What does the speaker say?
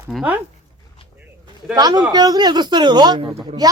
ಕಾನೂನು ಕೇಳಿದ್ರೆ ಎದುರಿಸ್ತಾರೆ ಇವರು.